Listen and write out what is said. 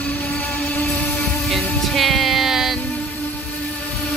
In 10.